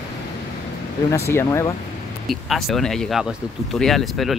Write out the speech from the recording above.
Hay una silla nueva. Y hasta ha llegado este tutorial. Espero.